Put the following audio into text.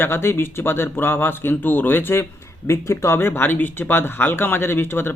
জায়গাতেই বৃষ্টিপাতের পূর্বাভাস কিন্তু রয়েছে। বিক্ষিপ্ত হবে ভারী বৃষ্টিপাত, হালকা মাঝারি বৃষ্টিপাতের।